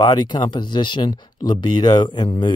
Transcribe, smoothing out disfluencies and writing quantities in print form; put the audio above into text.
body composition, libido, and mood.